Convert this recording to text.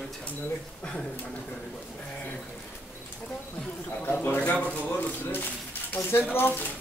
Por acá, por favor, los tres. Al centro.